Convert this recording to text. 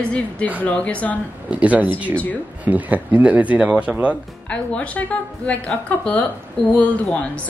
The vlog is on. It's on YouTube. YouTube? Yeah. You never watch a vlog? I watched like a couple of old ones.